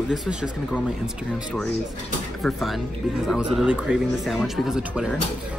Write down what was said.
This was just gonna go on my Instagram stories for fun because I was literally craving the sandwich because of Twitter.